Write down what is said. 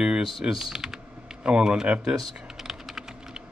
Do is I want to run fdisk.